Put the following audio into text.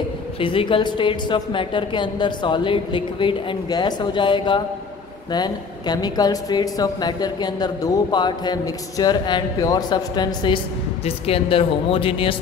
Physical states of matter के अंदर solid, liquid and gas हो जाएगा। Then chemical states of matter के अंदर दो पार्ट है, mixture and pure substances, जिसके अंदर होमोजीनियस।